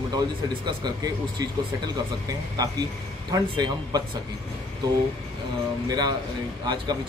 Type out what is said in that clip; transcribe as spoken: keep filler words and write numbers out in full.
Rheumatologist से discuss करके उस चीज़ को सेटल कर सकते हैं ताकि ठंड से हम बच सकें। तो आ, मेरा आज का।